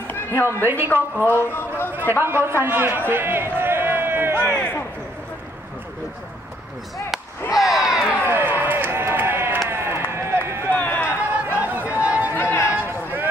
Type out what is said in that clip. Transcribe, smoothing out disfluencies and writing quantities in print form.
日本文理高校背番号31。